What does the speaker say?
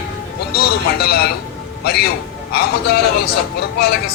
పొందూరు మండలాలు మరియు ఆముదాలవలస పురపాలక.